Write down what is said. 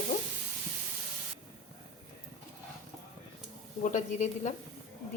গোটা জিরে দিলাম।